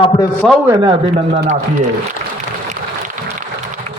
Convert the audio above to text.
આપણે સૌ એને અભિનંદન આપીએ.